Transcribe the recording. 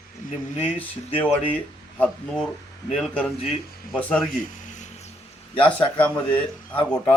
निमणी, सिद्धेवाडी, हातनूर, नेलकरंजी, बसरगी या शाखामध्ये हा घोटाळा.